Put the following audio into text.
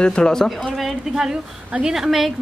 थोड़ा सा। और वैरायटी दिखा रही हूँ अगेन मैं एक।